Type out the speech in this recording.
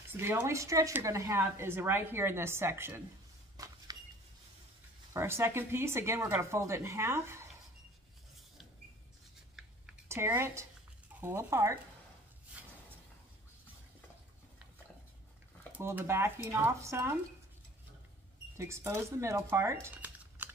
So the only stretch you're going to have is right here in this section. For our second piece, again, we're going to fold it in half, tear it, pull apart, pull the backing off some to expose the middle part.